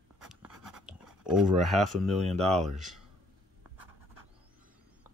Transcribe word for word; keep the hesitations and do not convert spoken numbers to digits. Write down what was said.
Over a half a million dollars.